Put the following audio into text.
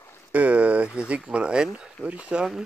Hier sinkt man ein, würde ich sagen.